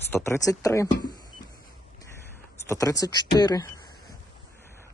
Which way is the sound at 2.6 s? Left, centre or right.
Centre.